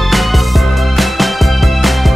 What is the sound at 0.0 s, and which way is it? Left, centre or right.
Music, centre.